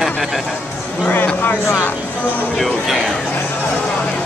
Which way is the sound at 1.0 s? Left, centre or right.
Left.